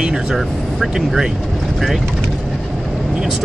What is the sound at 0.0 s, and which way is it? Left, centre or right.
Speech, centre.